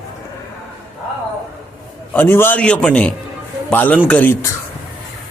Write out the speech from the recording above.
अनिवार्यपणे पालन करीत.